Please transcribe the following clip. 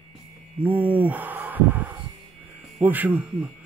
Ну, в общем,